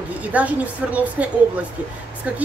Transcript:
И даже не в Свердловской области. С каких